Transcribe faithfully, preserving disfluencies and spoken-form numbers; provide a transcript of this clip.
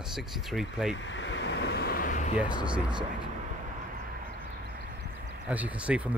sixty-three plate Fiesta Zetec. As you can see from the